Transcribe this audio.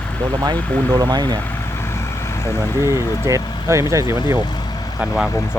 โดโลไมต์ปูนโดโลไมต์เนี่ย เป็นวันที่7เอ้ยไม่ใช่สิวันที่6ธันวาคม